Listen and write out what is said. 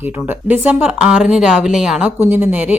December 6-ന് രാവിലെയാണ് കുഞ്ഞിന് നേരെ